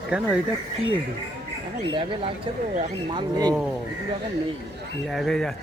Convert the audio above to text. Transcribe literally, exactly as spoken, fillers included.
কেন এটা কি এটি? এখন ল্যাবে লাগছে তো, এখন মাল নেই, ও। ইঁদুর এখন নেই। ল্যাবে যাচ্ছে।